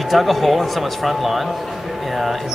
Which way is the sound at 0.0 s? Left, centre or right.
Centre.